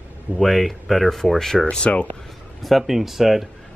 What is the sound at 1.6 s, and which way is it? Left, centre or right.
Speech, left.